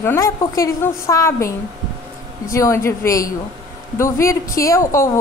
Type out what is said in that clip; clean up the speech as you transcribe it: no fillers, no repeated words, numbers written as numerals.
Né? Porque eles não sabem de onde veio. Duvido que eu ou